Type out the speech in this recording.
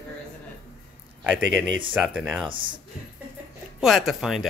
Isn't it? I think it needs something else. We'll have to find out.